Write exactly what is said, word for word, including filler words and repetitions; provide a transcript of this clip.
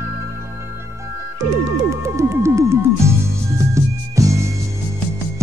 (no speech)